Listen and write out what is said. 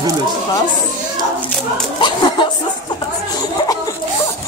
Was? Was ist das?